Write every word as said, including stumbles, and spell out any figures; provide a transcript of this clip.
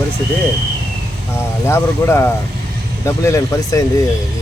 పరిస్థితి, లేబర్ కూడా డబ్బులు లేని పరిస్థితి అయింది.